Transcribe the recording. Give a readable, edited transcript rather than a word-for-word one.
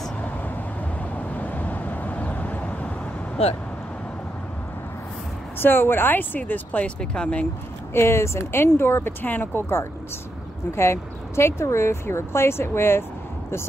Look. So what I see this place becoming is an indoor botanical gardens, okay? Take the roof, you replace it with the